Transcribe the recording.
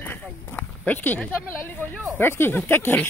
Esa me la ligo yo. ¿Qué quieres?